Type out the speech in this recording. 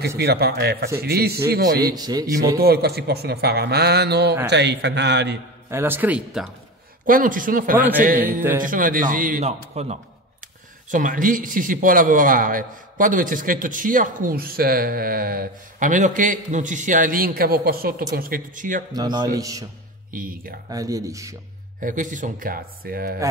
Anche qui è facilissimo, i motori qua si possono fare a mano, cioè i fanali. È la scritta. Qua non ci sono fanali, non c'è niente. Non ci sono adesivi. No, qua no. Insomma, lì si può lavorare. Qua dove c'è scritto Circus, a meno che non ci sia l'incavo qua sotto con scritto Circus. No, no, è liscio. Iga. Lì è liscio. Questi sono cazzi.